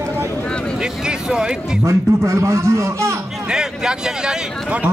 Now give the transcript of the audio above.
2100। बंटू पहलवान जी और।